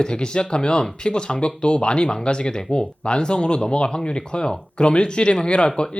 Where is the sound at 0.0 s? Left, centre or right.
Left.